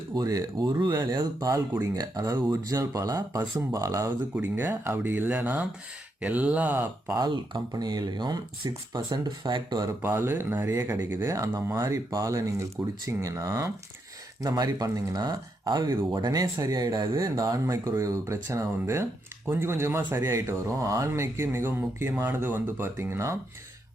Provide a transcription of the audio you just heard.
ஒரு ஒரு வேளையாவது பால் குடிங்க. அதாவது ஒரிஜினல் பாலாக பசும்பாலாவது குடிங்க. அப்படி இல்லைன்னா எல்லா பால் கம்பெனியிலையும் 6% ஃபேக்ட் வர பால் நிறைய கிடைக்குது. அந்த மாதிரி பாலை நீங்கள் குடிச்சிங்கன்னா, இந்த மாதிரி பண்ணிங்கன்னா, ஆக இது உடனே சரியாயிடாது. இந்த ஆண்மை குறைவு பிரச்சனை வந்து கொஞ்சம் கொஞ்சமாக சரியாயிட்டு வரும். ஆண்மைக்கு மிக முக்கியமானது வந்து பார்த்திங்கன்னா